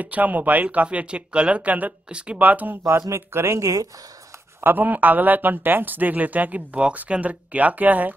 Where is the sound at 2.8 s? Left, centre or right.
Right.